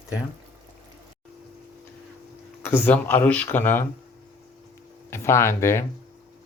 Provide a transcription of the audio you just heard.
Kızım Aruşka'nın efendim.